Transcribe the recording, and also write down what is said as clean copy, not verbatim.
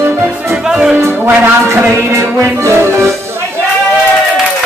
When I'm cleaning windows.